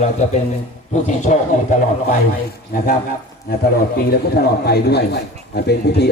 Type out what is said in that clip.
เราจะเป็นผู้ที่โชคดีตลอดไปนะครับนะตลอดปีแล้วก็ตลอดไปด้วยเป็นพิธี